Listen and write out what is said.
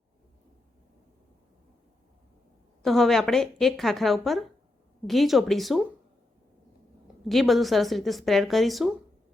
તો હવે આપણે એક ખાખરા ઉપર ઘી ચોપડીશું. ઘી બધું સરસ રીતે સ્પ્રેડ કરીશું.